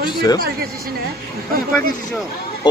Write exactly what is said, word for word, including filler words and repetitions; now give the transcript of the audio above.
주세요? 빨개지시네. 아니, 빨개지죠?